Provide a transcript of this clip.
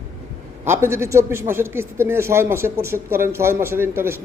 আপনি যদি 24 মাসের কিস্তিতে নিয়ে 6 মাসে পরিশোধ করেন, 6 মাসের ইন্টারেস্ট।